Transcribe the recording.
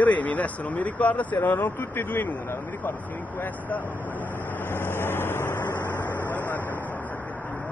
I remi adesso non mi ricordo se erano tutti e due in una, non mi ricordo se in questa o in quella. Poi manca un pacchettino.